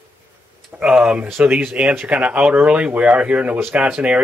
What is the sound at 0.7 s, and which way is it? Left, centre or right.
Speech, right.